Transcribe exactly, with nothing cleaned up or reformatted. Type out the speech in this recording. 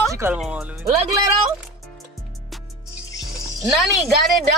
She called my mama. Look, little. Nani got it done.